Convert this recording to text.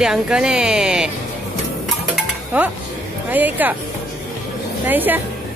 两个呢。哦，还有一个，等一下。